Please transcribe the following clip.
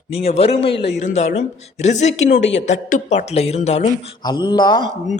நீங்கள் வறுமையில் இருந்தாலும், ரிசுக்கினுடைய தட்டுப்பாட்டில் இருந்தாலும் அல்லாஹ்.